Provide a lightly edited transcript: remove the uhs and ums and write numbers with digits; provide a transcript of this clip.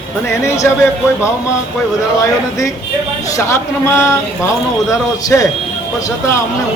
અને એને હિસાબે કોઈ ભાવમાં કોઈ વધારો આવ્યો નથી. શાકમાં ભાવનો વધારો છે, પણ છતાં અમને.